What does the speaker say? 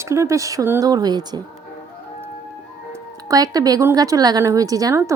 বেশ সুন্দর হয়েছে। কয়েকটা বেগুন গাছও লাগানো হয়েছে জানো তো।